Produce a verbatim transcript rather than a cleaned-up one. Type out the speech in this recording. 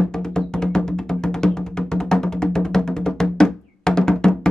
(no speech)